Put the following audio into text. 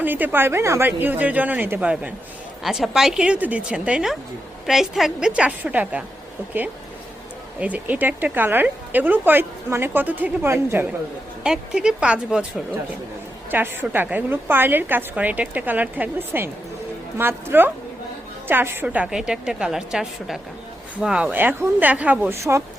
নিতে পারবেন, আবার ইউজের জন্য নিতে পারবেন। আচ্ছা, পাইকারিও তো দিচ্ছেন, তাই না? প্রাইস থাকবে 400 টাকা। ওকে, এই যে এটা একটা কালার। এগুলো কয় মানে কত থেকে পরানো যাবে? 1 থেকে 5 বছর। ওকে, 400 টাকা। এগুলো পার্লের কাজ করা। এটা একটা কালার থাকবে সেম, মাত্র 400 টাকা। এটা একটা কালার, 400 টাকা। ওয়াও, এখন দেখাবো সব।